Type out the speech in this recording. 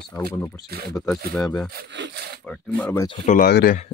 साफ करनो पड़सी, बतासी भैया भैया। और मारो भाई छोटो लाग रहा है।